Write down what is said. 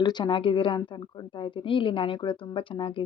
ಎಲ್ಲರೂ ಚೆನ್ನಾಗಿದ್ದೀರಾ ಅಂತ ಅಂದ್ಕೊಳ್ತಾ ಇದ್ದೀನಿ. ಇಲ್ಲಿ ನಾನು ಕೂಡ ತುಂಬ ಚೆನ್ನಾಗಿ.